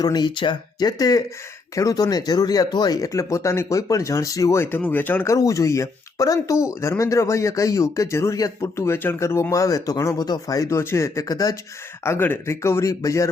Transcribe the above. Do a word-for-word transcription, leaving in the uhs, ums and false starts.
મિત્રોની ઈચ્છા, જે તે ખેડૂતોને જરૂરિયાત હોય એટલે પોતાની કોઈ પણ જણસી હોય તેનું વેચાણ કરવું જોઈએ. પરંતુ ધર્મેન્દ્રભાઈએ કહ્યું કે જરૂરિયાત પૂરતું વેચાણ કરવામાં આવે તો ઘણો બધો ફાયદો છે, તે કદાચ આગળ રિકવરી બજાર.